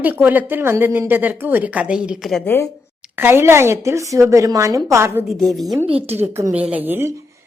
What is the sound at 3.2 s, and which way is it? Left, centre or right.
A woman's voice, right.